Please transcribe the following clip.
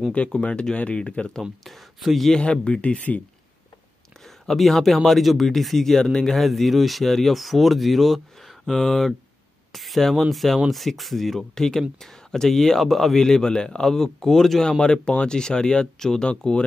के कमेंट जो है रीड करता हूँ। सो ये है BTC। अब यहाँ पे हमारी जो BTC की अर्निंग है 0.407760, ठीक है। अच्छा, ये अब अवेलेबल है। अब कोर जो है हमारे 5.14 कोर।